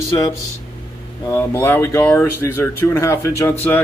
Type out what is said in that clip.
Malawi gars. These are 2.5 inch unsexed.